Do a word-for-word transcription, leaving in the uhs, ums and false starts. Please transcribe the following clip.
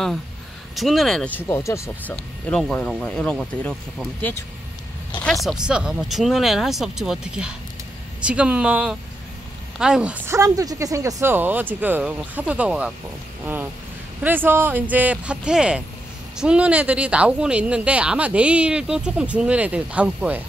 어, 죽는 애는 죽어. 어쩔 수 없어. 이런 거, 이런 거, 이런 것도 이렇게 보면 떼주고. 할 수 없어. 뭐 죽는 애는 할 수 없지 뭐 어떻게. 지금 뭐 아이고 사람도 죽게 생겼어 지금. 하도 더워갖고. 어. 그래서 이제 밭에 죽는 애들이 나오고는 있는데 아마 내일도 조금 죽는 애들이 나올 거예요.